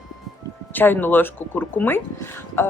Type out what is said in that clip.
Чайну ложку куркуми.